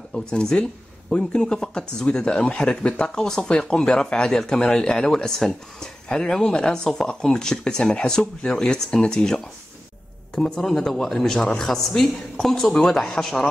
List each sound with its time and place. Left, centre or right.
0.1 s speech: centre